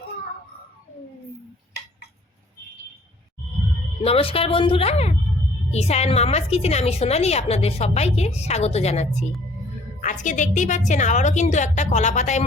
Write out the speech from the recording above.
নমস্কার বন্ধুরা, Isha and mamma's কিচেনে আমি সোনালি আপনাদের সবাইকে স্বাগত জানাচ্ছি। আজকে দেখতেই পাচ্ছেন আবারও কিন্তু একটা কলা পাতায়।